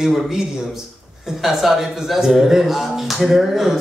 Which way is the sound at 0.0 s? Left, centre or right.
Centre.